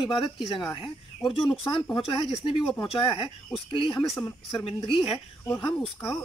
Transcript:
इबादत की जगह है और जो नुकसान पहुंचा है, जिसने भी वो पहुंचाया है, उसके लिए हमें शर्मिंदगी है और हम उसका।